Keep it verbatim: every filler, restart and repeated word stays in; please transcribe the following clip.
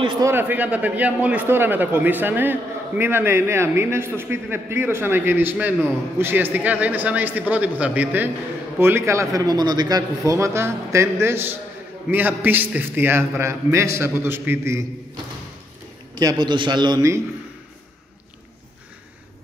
Μόλις τώρα φύγαν τα παιδιά, μόλις τώρα μετακομίσανε, μείνανε εννέα μήνες, το σπίτι είναι πλήρως ανακαινισμένο, ουσιαστικά θα είναι σαν να είστε οι πρώτοι που θα μπείτε. Πολύ καλά θερμομονωτικά κουφώματα, τέντες, μια απίστευτη αύρα μέσα από το σπίτι και από το σαλόνι.